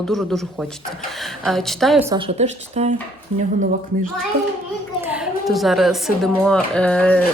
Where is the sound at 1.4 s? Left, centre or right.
Centre.